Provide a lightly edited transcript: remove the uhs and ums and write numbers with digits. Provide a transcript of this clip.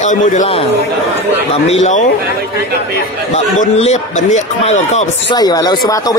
ឲ្យ1ដុល្លារបាទមីឡូបាទប៊ុនលៀបបនៀកខ្មៅអង្គស្រីបាទឥឡូវស្វាត។